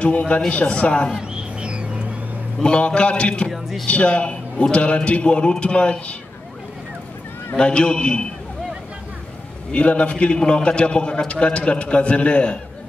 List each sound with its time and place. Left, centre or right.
0.0 s a man's voice: left
1.3 s a sound: right
2.6 s a man's voice: left
7.5 s a man's voice: left
9.7 s a man's voice: left